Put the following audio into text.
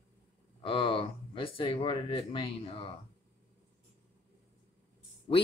Let's see, what did it mean? We